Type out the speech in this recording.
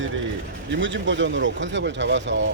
리무진 버전으로 컨셉을 잡아서.